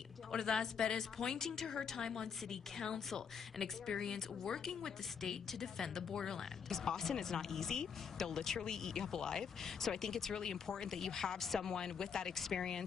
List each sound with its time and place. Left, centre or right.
0.3 s speech: centre
12.4 s speech: centre